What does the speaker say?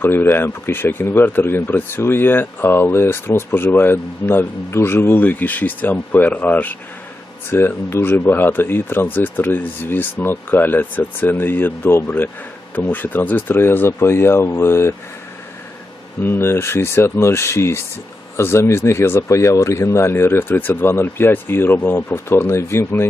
Перевіряємо поки що як інвертор, він працює, але струм споживає на дуже великий 6 ампер аж. Це дуже багато. І транзистори, звісно, каляться. Це не є добре, тому що транзистори я запаяв 6006. Замість них я запаяв оригінальний RF3205 і робимо повторне ввімкнення.